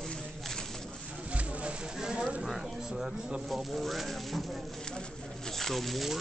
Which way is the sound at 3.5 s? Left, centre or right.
Centre.